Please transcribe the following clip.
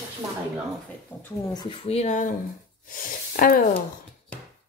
Je cherche ma règle, hein, en fait, dans tout mon fouille-fouille là. Alors.